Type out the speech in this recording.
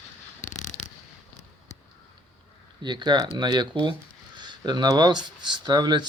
На яку на вал ставляться.